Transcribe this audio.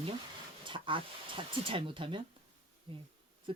자칫 잘못하면. 예. 그래서